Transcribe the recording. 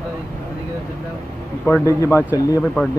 Per day की बात चल रही है भाई, पर डे।